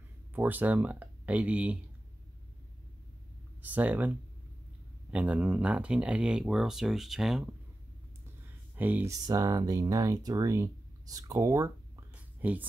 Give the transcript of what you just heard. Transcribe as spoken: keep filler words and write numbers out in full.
four seven eighty-seven and the nineteen eighty-eight World Series champ. He signed the ninety-three score. He